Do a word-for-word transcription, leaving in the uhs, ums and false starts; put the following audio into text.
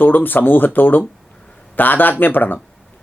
സമൂഹത്തോടും താതാത്മ്യപ്പെടണം.